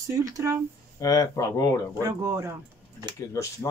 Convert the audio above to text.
Ultra? É, por agora. Por agora. Daqui a 2 semanas.